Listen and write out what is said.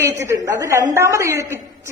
ചെയ്യിച്ചിട്ടുണ്ട്. അത് രണ്ടാമത്.